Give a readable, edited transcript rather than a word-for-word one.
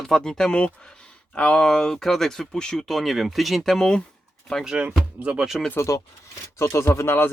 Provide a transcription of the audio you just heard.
2 dni temu, a Kradex wypuścił to, nie wiem, tydzień temu. Także zobaczymy, co to za wynalazek.